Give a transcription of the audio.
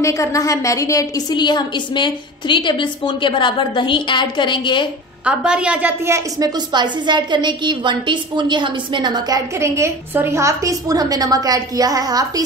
हमने करना है मैरिनेट, इसीलिए हम इसमें 3 टेबलस्पून के बराबर दही ऐड करेंगे। अब बारी आ जाती है इसमें कुछ स्पाइसेस ऐड करने की। 1 टीस्पून ये हम इसमें नमक ऐड करेंगे, sorry half teaspoon हमने नमक ऐड किया है। Half T